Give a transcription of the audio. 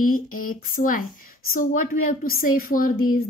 X, Y. So what we have to say for this?